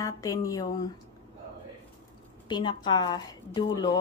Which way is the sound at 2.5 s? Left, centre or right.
Centre.